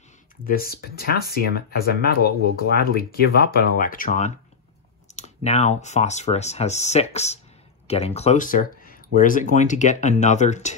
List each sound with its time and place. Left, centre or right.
0.5 s speech: left